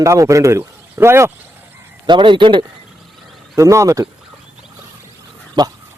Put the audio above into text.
രണ്ടാ 32 വരും. വായോ, ഇതവിടെ ഇരിക്കണ്ട്, തിന്നോ വന്നിട്ട് വാ.